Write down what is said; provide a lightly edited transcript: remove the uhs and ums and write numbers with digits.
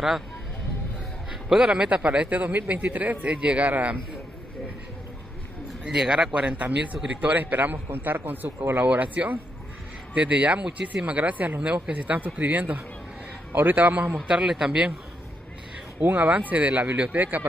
Bueno, la meta para este 2023 es llegar a 40.000 suscriptores. Esperamos contar con su colaboración. Desde ya, muchísimas gracias a los nuevos que se están suscribiendo. Ahorita vamos a mostrarles también un avance de la biblioteca.